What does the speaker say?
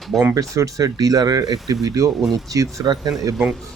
বম্বে সুইটসের ডিলারের একটি ভিডিও। উনি চিপস রাখেন এবং